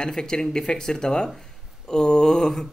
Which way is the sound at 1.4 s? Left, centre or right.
Centre.